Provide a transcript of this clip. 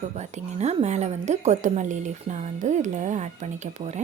இப்போ பார்த்திங்கன்னா மேலே வந்து கொத்தமல்லி லீஃப் நான் வந்து இதில் ஆட் பண்ணிக்க போகிறேன்.